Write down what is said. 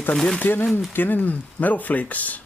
También tienen metal flakes.